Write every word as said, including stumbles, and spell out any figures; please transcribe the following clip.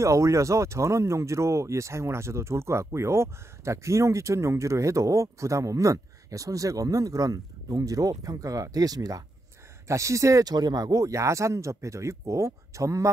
어울려서 전원용지로 사용을 하셔도 좋을 것 같고요. 자, 귀농귀촌 용지로 해도 부담 없는, 손색 없는 그런 농지로 평가가 되겠습니다. 자, 시세 저렴하고 야산 접해져 있고 전망.